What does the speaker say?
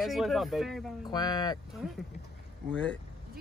Quack. What?